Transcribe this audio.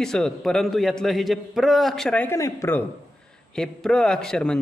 दिसत, परंतु यातलं हे जे प्र अक्षर आहे का नाही, प्र, हे प्र अक्षर म्हणजे.